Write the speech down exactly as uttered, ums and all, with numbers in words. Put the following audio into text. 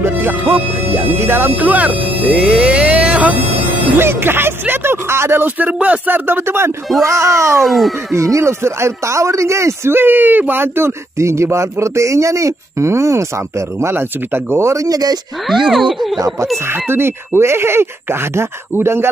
Dua, tiga, hop, yang di dalam keluar. Eh, hop. Wih guys, lihat tuh, ada lobster besar teman-teman. Wow, ini lobster air tawar nih guys. Wih, mantul, tinggi banget proteinnya nih. Hmm, sampai rumah langsung kita gorengnya guys. Yuhu, dapat satu nih. Wih, ada udang.